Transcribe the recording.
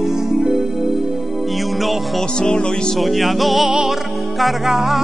Y un ojo solo y soñador cargaba.